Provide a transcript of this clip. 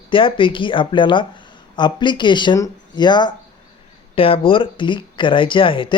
त्यापैकी आपल्याला ॲप्लिकेशन या टॅबवर क्लिक करायचे आहे.